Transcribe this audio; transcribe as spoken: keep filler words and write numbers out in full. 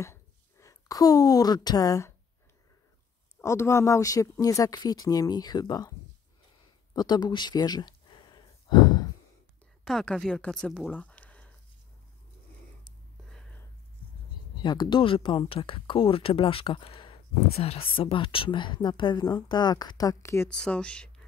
Kurczę. Odłamał się, nie zakwitnie mi chyba. Bo to był świeży. Taka wielka cebula. Jak duży pączek. Kurczę, blaszka. Zaraz zobaczmy. Na pewno. Tak, takie coś.